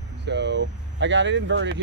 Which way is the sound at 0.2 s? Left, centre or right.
Right.